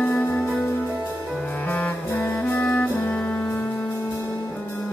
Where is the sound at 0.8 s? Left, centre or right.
Right.